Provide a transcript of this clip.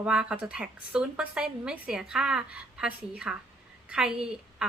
ว่าเขาจะ tax 0%ไม่เสียค่าภาษีค่ะ ใคร